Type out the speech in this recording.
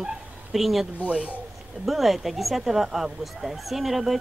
Принят бой. Было это 10 августа. Семеро бойцов.